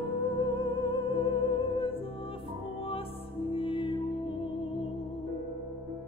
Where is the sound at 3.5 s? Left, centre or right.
Centre.